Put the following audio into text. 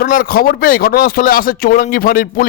ঘটনার খবর পেয়ে ঘটনাস্থলে আসে চৌরঙ্গি ফাঁড়ির পুলিশ।